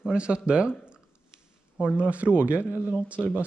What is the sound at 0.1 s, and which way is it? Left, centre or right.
Speech, right.